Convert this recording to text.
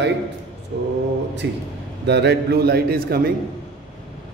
Light. So see, the red blue light is coming.